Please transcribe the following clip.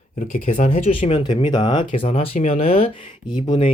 이렇게 계산해 주시면 됩니다. 계산하시면은 2분의